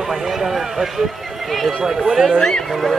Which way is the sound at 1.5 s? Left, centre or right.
Centre.